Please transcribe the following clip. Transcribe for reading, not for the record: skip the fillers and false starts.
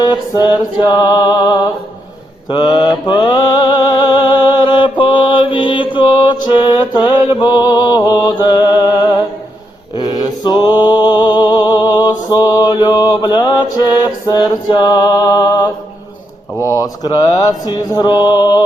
Серцях. Тепер повік учитель буде, Ісус у люблячих серцях, воскрес із гробу.